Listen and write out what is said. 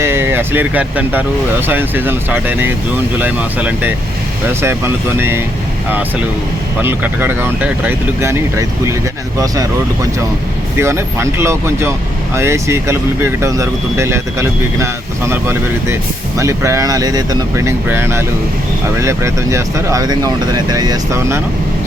అసలేరు కార్తీ అంటారు. వ్యవసాయం సీజన్లు స్టార్ట్ అయినాయి. జూన్ జూలై మాసాలంటే వ్యవసాయ పనులతోనే అసలు పనులు కట్టకడగా ఉంటాయి, ఇటు రైతులకు కానీ ఇటు రైతు కూలీలకు కానీ. అందుకోసం రోడ్లు కొంచెం ఇదిగా ఉన్నాయి. పంటలో కొంచెం వేసి కలుపులు పీకటం జరుగుతుంటే, లేకపోతే కలుపు పీకిన సందర్భాలు పెరిగితే మళ్ళీ ప్రయాణాలు ఏదైతే పెండింగ్ ప్రయాణాలు వెళ్ళే ప్రయత్నం చేస్తారు. ఆ విధంగా ఉంటుందని తెలియజేస్తూ ఉన్నాను.